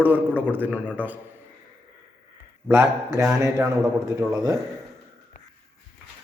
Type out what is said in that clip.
Work ഇവിടെ കൊടുത്തിട്ടുണ്ട് കേട്ടോ. ബ്ലാക്ക് ഗ്രാനൈറ്റ് ആണ് ഇവിടെ കൊടുത്തിട്ടുള്ളത്.